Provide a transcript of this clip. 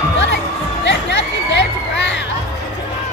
There's nothing there to grab.